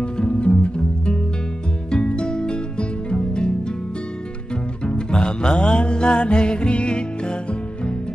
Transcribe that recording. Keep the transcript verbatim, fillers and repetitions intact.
Mamá la negrita.